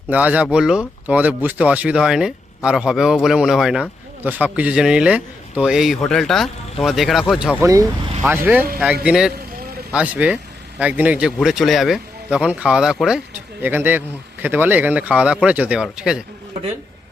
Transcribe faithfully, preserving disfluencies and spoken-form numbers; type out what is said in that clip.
দাদা যা বললো তোমাদের বুঝতে অসুবিধা হয়নি, আর হবেও বলে মনে হয় না। তো সব কিছু জেনে নিলে। তো এই হোটেলটা তোমরা দেখে রাখো, যখনই আসবে একদিনের আসবে, একদিনের যে ঘুরে চলে যাবে, তখন খাওয়া দাওয়া করে এখান থেকে খেতে পারলে এখান থেকে খাওয়া দাওয়া করে যেতে পারো, ঠিক আছে। হোটেল।